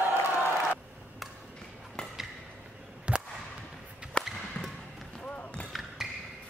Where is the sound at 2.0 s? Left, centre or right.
Centre.